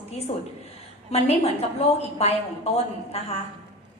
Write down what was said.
ที่สุด มันไม่เหมือนกับโลกอีกใบของต้นนะคะ